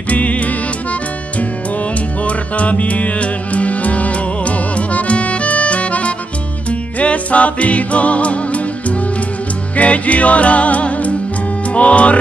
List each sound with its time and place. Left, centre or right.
0.1 s music: left
2.2 s music: left